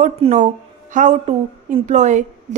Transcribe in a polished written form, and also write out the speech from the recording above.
Know how to employ.